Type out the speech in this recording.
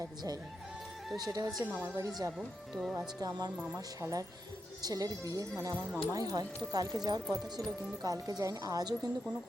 এক জায়গায়। তো সেটা হচ্ছে মামার বাড়ি যাব। তো আজকে আমার মামার শালার ছেলের বিয়ে, মানে আমার মামাই হয়। তো কালকে যাওয়ার কথা ছিল, কিন্তু কালকে যাইনি। আজও কিন্তু কোনো।